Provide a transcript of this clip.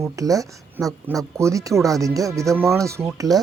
சூட்டில் நான் கொதிக்க விடாதீங்க, மிதமான சூட்டில்.